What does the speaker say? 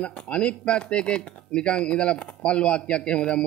අනිත් පැත්තේ එකෙක් නිකන් ඉඳලා පල් වාක්‍යයක් එහෙම දැම්මොත්.